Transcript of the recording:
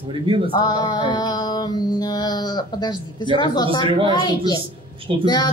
Современность. Подожди, ты Я сразу от подозреваю, что ты Да.